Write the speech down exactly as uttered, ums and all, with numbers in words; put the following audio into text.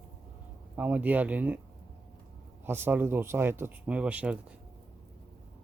Ama diğerlerini hasarlı da olsa hayatta tutmayı başardık.